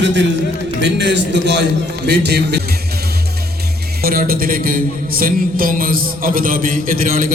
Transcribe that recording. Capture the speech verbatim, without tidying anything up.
Winners Dubai B team പോരാട്ടത്തിലേക്ക് saint Thomas Abu Dhabi എതിരാളികൾ.